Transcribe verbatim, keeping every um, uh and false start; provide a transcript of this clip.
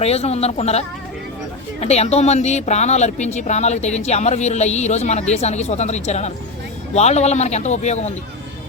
ప్రయోజనం ఉందనుకున్నారా? అంటే ఎంతోమంది ప్రాణాలు అర్పించి, ప్రాణాలకు తెగించి అమరవీరులు అయ్యి ఈరోజు మన దేశానికి స్వతంత్రం ఇచ్చారన్నారు. వాళ్ళ వల్ల మనకి ఎంత ఉపయోగం ఉంది?